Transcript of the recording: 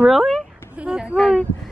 Really? Yeah, That's funny.